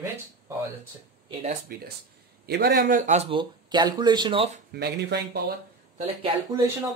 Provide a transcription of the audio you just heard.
Image পাওয়া যাচ্ছে, A dash B dash. এবারে আমরা আসবো calculation of magnifying পাওয়ার। তাহলে ক্যালকুলেশন অফ